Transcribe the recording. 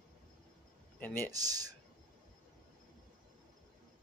And this.